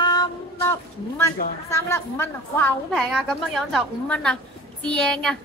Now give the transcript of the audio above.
粒5蚊，三粒5蚊，哇，好平啊！咁樣樣就5蚊啊，正啊！